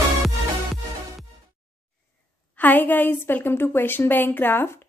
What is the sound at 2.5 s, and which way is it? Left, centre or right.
A woman's voice, left.